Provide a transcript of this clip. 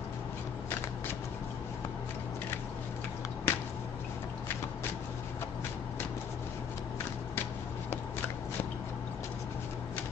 (no speech)